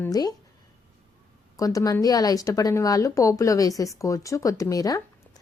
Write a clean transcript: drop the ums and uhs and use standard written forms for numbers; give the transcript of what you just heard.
కొంతమంది అలా ఇష్టపడని వాళ్ళు పోపులో వేసేసుకోవచ్చు కొత్తిమీర.